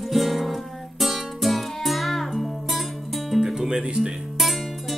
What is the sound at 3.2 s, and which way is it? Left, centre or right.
Music, centre.